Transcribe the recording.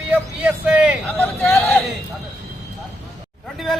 PF, ESI 2000.